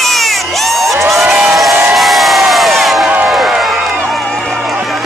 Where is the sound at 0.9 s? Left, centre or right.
Right.